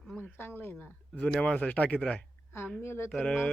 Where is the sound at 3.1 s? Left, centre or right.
Centre.